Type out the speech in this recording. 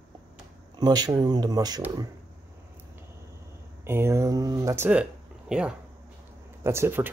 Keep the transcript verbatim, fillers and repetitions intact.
Mushroom to mushroom. And that's it. Yeah. That's it for